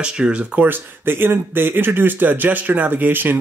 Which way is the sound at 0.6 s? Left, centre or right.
Right.